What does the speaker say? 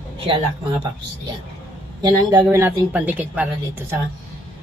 Shellac, mga paps. Yan. Yan ang gagawin nating pandikit para dito sa